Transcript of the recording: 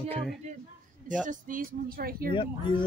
Yeah, we did. It's just these ones right here. Yep.